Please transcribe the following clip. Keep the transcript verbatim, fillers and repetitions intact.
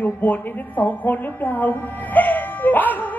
อยู่บวชเองทั้งสองคนหรือเปล่า ฟัง